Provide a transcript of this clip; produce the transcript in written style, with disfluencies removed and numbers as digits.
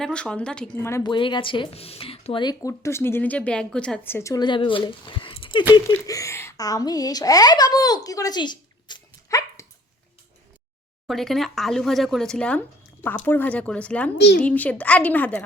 এখন সন্ধ্যা ঠিক মানে বয়ে গেছে, তোমাদের কুট্টুস নিজে নিজে ব্যাগ গোছাচ্ছে চলে যাবে বলে। আমি এই বাবু কি করেছিস? হাট। পরে এখানে আলু ভাজা করেছিলাম, পাঁপড় ভাজা করেছিলাম, ডিম সেদ্ধ, আর ডিমে হাত দেয় না।